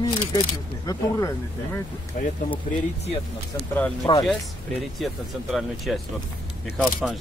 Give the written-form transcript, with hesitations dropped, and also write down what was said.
Гадюшник, натуральный, понимаете? Поэтому приоритетно центральную часть, вот Михаил Александрович.